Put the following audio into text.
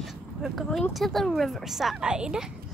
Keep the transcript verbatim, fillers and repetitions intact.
We're going to the riverside.